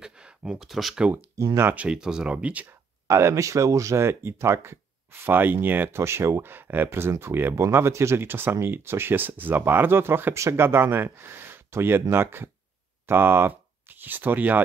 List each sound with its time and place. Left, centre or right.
0.0 s a sound: centre
1.3 s speech: right
1.8 s speech: centre
3.1 s speech: right